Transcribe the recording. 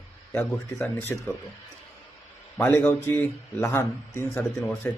या गोष्टीचा निषेध करतो. मालेगावची लहान 3-3.5 वर्षाची.